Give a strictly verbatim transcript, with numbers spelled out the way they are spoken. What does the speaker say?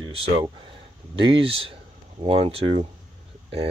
So these one, two,